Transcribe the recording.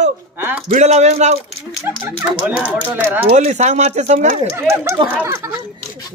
వీడియోలో అవేం రావు, only song మార్చేస్తాం.